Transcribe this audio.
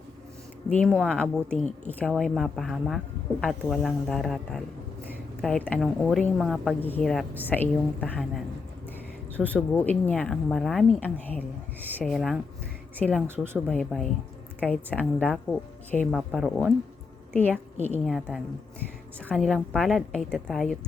Di mo aabuting ikaw ay mapahamak at walang daratal, kahit anong uring mga paghihirap sa iyong tahanan. Susuguin niya ang maraming anghel, silang susubaybay. Kahit saang dako ika'y maparoon, tiyak iingatan. Sa kanilang palad ay tatayo't.